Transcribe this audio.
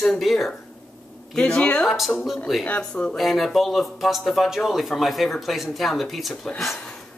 And beer. Did you? Absolutely. Absolutely. And a bowl of pasta fagioli from my favorite place in town, the pizza place.